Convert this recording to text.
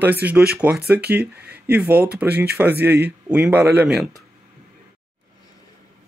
Esses dois cortes aqui e volto para a gente fazer aí o embaralhamento.